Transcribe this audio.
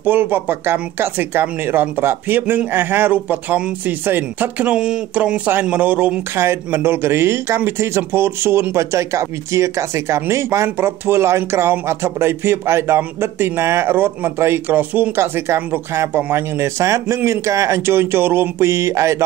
ពលវប្បកម្មកសិកម្មនិរន្តរភាពនិងអាហារូបត្ថម្ភស៊ីសេន ស្ថិតក្នុងក្រុងសែនមនោរម្យ ខេត្តមណ្ឌលគិរី។ កម្មវិធីសម្ពោធសួនបច្ចេកវិទ្យាកសិកម្មនេះបានប្រារព្ធធ្វើឡើងក្រោមអធិបតីភាពឯកឧត្តមដិតទីណា រដ្ឋមន្ត្រីក្រសួងកសិកម្ម រុក្ខាប្រមាញ់និងនេសាទ និងមានការអញ្ជើញចូលរួមពីឯកឧត្ត